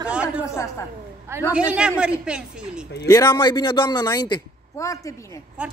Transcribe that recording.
A fost asta? Ei ne-a mărit pensiile. Era mai bine, doamnă, înainte? Foarte bine.